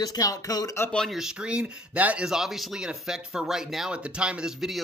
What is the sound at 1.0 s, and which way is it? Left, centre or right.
Speech, centre.